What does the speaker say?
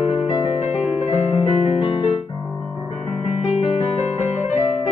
(no speech)